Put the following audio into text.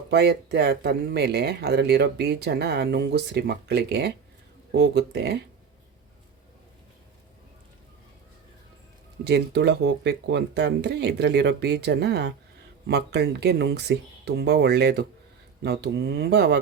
Papaya ತಂದಮೇಲೆ ಅದರಲ್ಲಿರೋ ಬೀಜನ ನುಂಗಿಸ್ರಿ, ಮಕ್ಕಳಿಗೆ ಹೋಗುತ್ತೆ. ಜಂತುಳ ಹೋಗಬೇಕು ಅಂತ ಅಂದರೆ ಇದರಲ್ಲಿರೋ ಬೀಜನ ಮಕ್ಕಳಿಗೆ ನುಂಗಿಸಿ, ತುಂಬ ಒಳ್ಳೆಯದು. ನಾವು ತುಂಬ ಅವಾಗ.